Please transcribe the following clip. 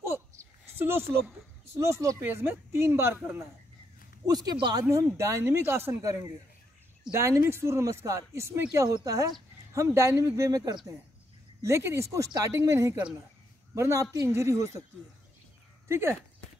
वो slow slow slow slow pace में 3 बार करना है। उसके बाद में हम डायनेमिक आसन करेंगे, डायनेमिक सूर्य नमस्कार। इसमें क्या होता है, हम डायनेमिक वे में करते हैं, लेकिन इसको स्टार्टिंग में नहीं करना, वरना आपकी इंजरी हो सकती है, ठीक है।